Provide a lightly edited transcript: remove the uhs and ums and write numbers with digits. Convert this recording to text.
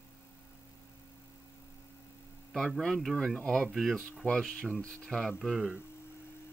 By rendering obvious questions taboo.